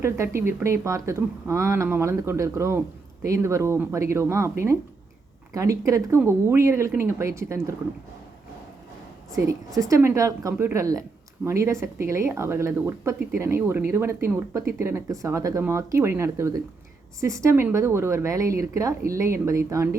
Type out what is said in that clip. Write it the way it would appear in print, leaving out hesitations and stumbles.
தட்டி விற்பனையை பார்த்ததும் நம்ம வளர்ந்து கொண்டு இருக்கிறோம், தேய்ந்து வருகிறோமா அப்படின்னு கணிக்கிறதுக்கு உங்கள் ஊழியர்களுக்கு நீங்கள் பயிற்சி தந்திருக்கணும். சரி, சிஸ்டம் என்றால் கம்ப்யூட்டர் அல்ல, மனித சக்திகளை அவர்களது உற்பத்தி திறனை ஒரு நிறுவனத்தின் உற்பத்தி திறனுக்கு சாதகமாக்கி வழிநடத்துவது. சிஸ்டம் என்பது ஒருவர் வேலையில் இருக்கிறார் இல்லை என்பதை தாண்டி.